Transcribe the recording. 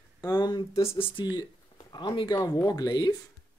Das ist die Armiger Warglaive.